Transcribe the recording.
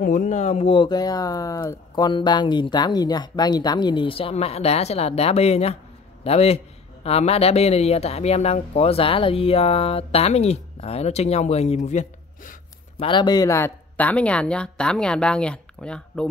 Muốn mua cái con 3.000 8.000 nha, 3.000 8.000 thì sẽ mã đá sẽ là đá B nhá, đá B. Mã đá B này thì tại em đang có giá là đi 80.000. Đấy, nó chênh nhau 10.000 một viên. Mã đá B là 80.000 nhá, 8.000 3.000 nhá. Độ.